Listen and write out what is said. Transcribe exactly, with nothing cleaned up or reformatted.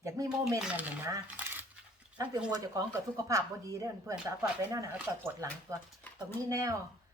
อยากมีโมเมนต์นั่นน่ะนะ ทั้งที่หัวเจ้าของกับสุขภาพบ่ดีเด้อเพื่อนแต่เอาต่อยไปนั่นน่ะเอาต่อยปวดหลังตัวต้องมีแนว